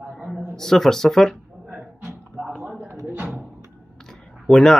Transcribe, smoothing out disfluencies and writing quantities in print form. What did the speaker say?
0 0، وهنا.